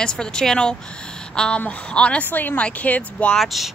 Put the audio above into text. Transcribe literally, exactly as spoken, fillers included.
Is for the channel. Um, honestly, my kids watch.